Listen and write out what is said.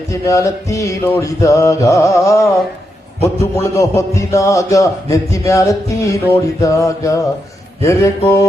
ನೆತ್ತಿ ಮ್ಯಾಲತ್ತಿ ನೋಡಿದಾಗ, ಹೊತ್ತು ಮುಳುಗ ಹೊತ್ತಿನಾಗ ನೆತ್ತಿ ಮ್ಯಾಲತ್ತಿ ನೋಡಿದಾಗ ಕೆರೆ.